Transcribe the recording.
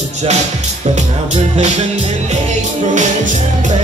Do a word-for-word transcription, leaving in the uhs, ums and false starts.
Job, but now we're living in April.